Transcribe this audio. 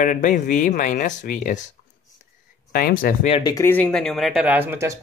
By V minus Vs times F. We are decreasing the numerator as much as